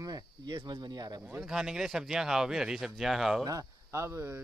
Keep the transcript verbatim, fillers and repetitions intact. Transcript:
में ये समझ में नहीं आ रहा मुझे। खाने के लिए सब्जियां खाओ भी, हरी सब्जियां खाओ ना। अब।